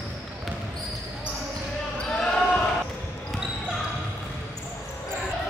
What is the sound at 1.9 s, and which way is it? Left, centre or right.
Basketball bounce, centre.